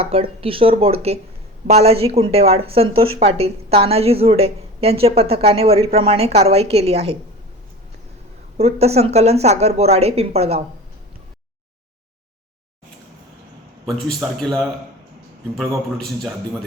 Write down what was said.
काकड, किशोर बोडके, बालाजी कुंटेवाड, संतोष पाटील, तानाजी झुरडे यांच्या पथकाने वरीलप्रमाणे कारवाई केली आहे. वृत्तसंकलन सागर बोराडे, पिंपळगाव. 25 तारखेला पिंपळगाव पोलीस स्टेशनच्या हद्दीमध्ये.